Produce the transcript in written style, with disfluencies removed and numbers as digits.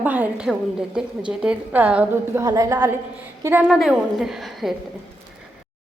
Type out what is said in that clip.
बाहेर ठेवून देते, म्हणजे ते दूध घालायला आले की त्यांना देऊन देते.